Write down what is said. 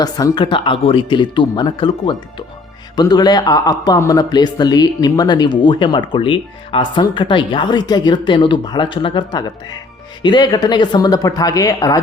ಸಂಕಟ ಆಗೋ ರೀತಿಯಲ್ಲಿತ್ತು, ಮನ ಕಲುಕುವಂತಿತ್ತು. ಬಂಧುಗಳೇ, ಆ ಅಪ್ಪ ಅಮ್ಮನ ಪ್ಲೇಸ್ನಲ್ಲಿ ನಿಮ್ಮನ್ನು ನೀವು ಊಹೆ ಮಾಡಿಕೊಳ್ಳಿ, ಆ ಸಂಕಟ ಯಾವ ರೀತಿಯಾಗಿರುತ್ತೆ ಅನ್ನೋದು ಬಹಳ ಚೆನ್ನಾಗಿ ಅರ್ಥ ಆಗುತ್ತೆ. ಇದೇ ಘಟನೆಗೆ ಸಂಬಂಧಪಟ್ಟ ಹಾಗೆ.